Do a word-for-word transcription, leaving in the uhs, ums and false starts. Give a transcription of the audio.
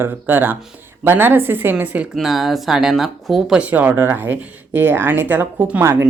करा. Banarasi semi silk ना साड्यांना खूप अशी ऑर्डर आहे हे आणि त्याला खूप मागणी.